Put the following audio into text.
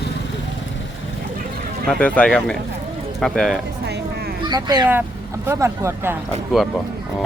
มาแต่ไสครับเนี่ย มาแต่ มาแต่อำเภอบ้านกวดจ้ะ บ้านกวดบ่อ๋อ